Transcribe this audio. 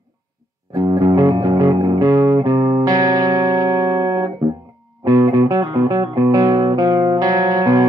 (no speech)